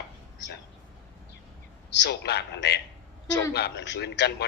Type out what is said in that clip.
โชคลาภนั่นแหละ โชคลาภนั่นฝืนกันบ่